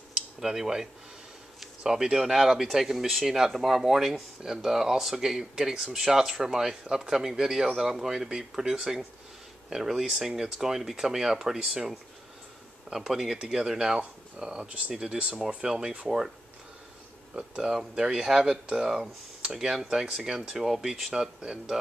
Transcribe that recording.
But anyway, so I'll be doing that. I'll be taking the machine out tomorrow morning and also getting some shots for my upcoming video that I'm going to be producing and releasing. It's going to be coming out pretty soon. I'm putting it together now. I'll just need to do some more filming for it. But there you have it. Again, thanks again to Old Beechnut and